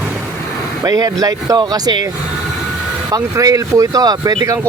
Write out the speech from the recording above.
May headlight to kasi pang trail po ito. Pwede kang